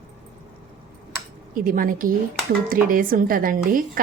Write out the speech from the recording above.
ఇది మనకి 2-3 డేస్ ఉంటుందండి.